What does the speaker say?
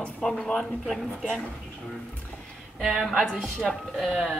Hausfrau geworden übrigens, gell? Also ich habe